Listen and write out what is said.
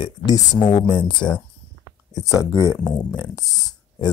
This movement, yeah, it's a great movement.